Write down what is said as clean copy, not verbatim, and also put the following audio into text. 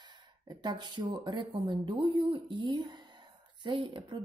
Так що рекомендую і цей продукт.